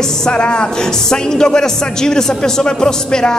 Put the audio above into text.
Sarar. Saindo agora essa dívida, essa pessoa vai prosperar.